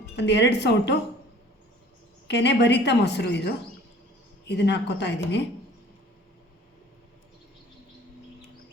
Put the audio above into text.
ಒಂದು 2 ಸೌಟು ಕೆನೆ ಭರಿತ ಮೊಸರು ಇದು, ಇದನ್ನು ಹಾಕ್ಕೋತಾ ಇದ್ದೀನಿ.